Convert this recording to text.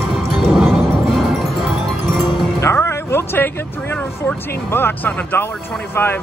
All right, we'll take it. 314 bucks on a $1.25